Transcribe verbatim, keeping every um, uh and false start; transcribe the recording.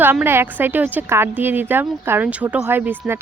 তো আমরা এক সাইডে হচ্ছে কাঠ দিয়ে দিতাম, কারণ ছোট হয় বিছনাটা।